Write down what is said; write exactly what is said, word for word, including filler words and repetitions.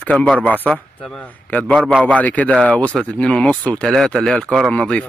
كان بأربعة صح؟ تمام. كانت بأربعة وبعد كده وصلت اتنين ونص وتلاتة اللي هي الكارة النظيفة.